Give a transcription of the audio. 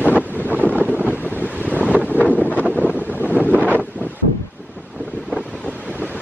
(no speech)